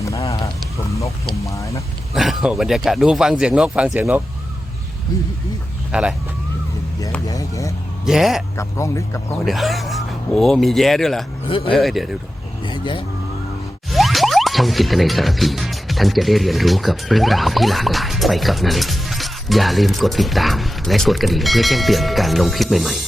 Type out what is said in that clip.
หน้าชมนกชมไม้นะ บรรยากาศดูฟังเสียงนก ฟังเสียงนก อะไร แย้แย้แย้ แย้ กลับกล้องดิกลับกล้อง เดี๋ยวโอ้มีแย้ด้วยเหรอเอ้ยเดี๋ยวดู แย้แย้ ช่องจิตในสารพี ท่านจะได้เรียนรู้กับเรื่องราวที่หลากหลายไปกับนาเล็ก อย่าลืมกดติดตามและกดกระดิ่งเพื่อแจ้งเตือนการลงคลิปใหม่ๆ